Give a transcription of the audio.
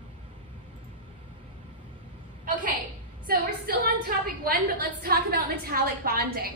Okay, so we're still on topic one, but let's talk about metallic bonding.